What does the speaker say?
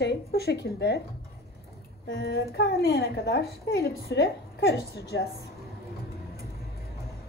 Bu şekilde kaynayana kadar böyle bir süre karıştıracağız.